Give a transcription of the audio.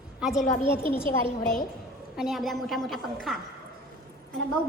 આ જે લોબી હતી નીચેવાળી હોડે, અને આ બધા મોટા મોટા પંખા અને બહુ.